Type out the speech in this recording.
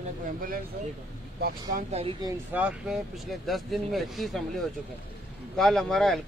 कोई एम्बुलेंस हो। पाकिस्तान तहरीक इंसाफ पे पिछले 10 दिन में 21 हमले हो चुके हैं। कल हमारा।